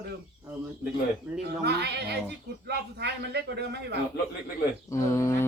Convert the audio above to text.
เดิม เออมัน เล็กเลย มันรีบลงนะ ไอ้ที่ขุดรอบสุดท้ายมันเล็กกว่าเดิมไหมพี่บ่าว เออเล็กเล็กเลย อืม